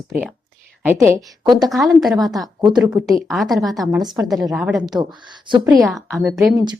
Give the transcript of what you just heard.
సుప్రియ. అయితే కొంతకాలం తర్వాత కూతురు పుట్టి ఆ తర్వాత మనస్పర్ధలు రావడంతో సుప్రియ ఆమె ప్రేమించి.